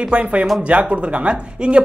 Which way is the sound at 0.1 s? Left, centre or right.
Right.